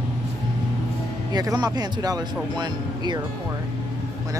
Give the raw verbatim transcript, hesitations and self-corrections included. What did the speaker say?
Yeah, 'cause I'm not paying two dollars for one ear of corn. When